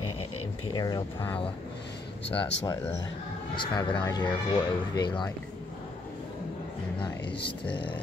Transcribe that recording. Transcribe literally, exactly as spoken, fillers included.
Imperial power. So that's like the, that's kind of an idea of what it would be like. And that is the.